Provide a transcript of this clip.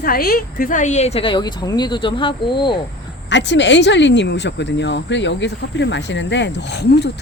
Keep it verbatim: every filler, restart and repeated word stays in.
사이 그 사이에 제가 여기 정리도 좀 하고 아침에 엔셜리님이 오셨거든요. 그래서 여기서 커피를 마시는데 너무 좋더라고요.